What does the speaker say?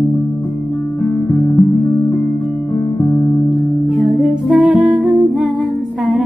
별을 사랑한 사람.